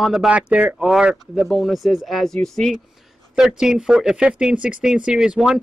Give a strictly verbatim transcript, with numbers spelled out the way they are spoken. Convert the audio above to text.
On the back there are the bonuses, as you see. thirteen, four, fifteen, sixteen Series one.